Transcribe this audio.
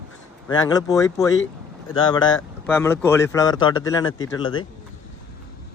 അപ്പോൾ ഞങ്ങൾ പോയി പോയി ഇതാ ഇവിടെ ഇപ്പോൾ നമ്മൾ കോളിഫ്ലവർ തോട്ടത്തിലാണ് എത്തിയിട്ടുള്ളത്.